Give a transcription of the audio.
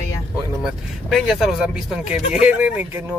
Hoy nomás. Ven, ya hasta los han visto en qué vienen, en qué no.